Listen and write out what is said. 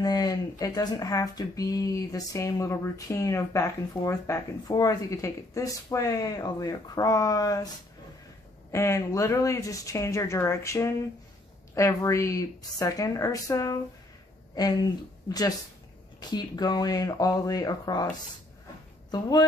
And then it doesn't have to be the same little routine of back and forth, back and forth. You could take it this way, all the way across, and literally just change your direction every second or so and just keep going all the way across the wood.